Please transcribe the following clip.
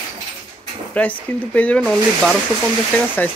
Price কিন্তু পেয়ে যাবেন অনলি 1250 টাকা। সাইজ।